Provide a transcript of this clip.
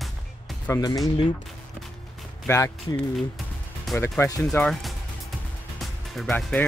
From the main loop back to where the questions are. They're back there.